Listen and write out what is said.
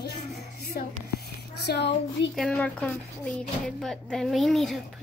So we Then we're completed, but then we need to put.